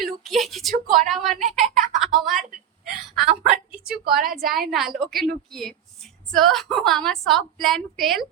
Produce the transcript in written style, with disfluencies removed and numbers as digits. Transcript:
লুকিয়ে কিছু করা মানে আমার আমার কিছু করা যায় না ওকে লুকিয়ে। সো আমার সব প্ল্যান ফেল।